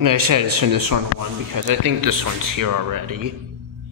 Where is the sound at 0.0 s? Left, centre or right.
Right.